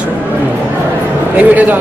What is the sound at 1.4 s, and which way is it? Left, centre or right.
Speech, right.